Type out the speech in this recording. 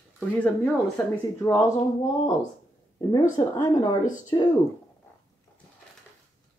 So he's a muralist. That means he draws on walls. And Miro said, I'm an artist too.